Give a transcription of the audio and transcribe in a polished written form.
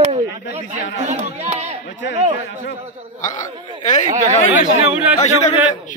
এই।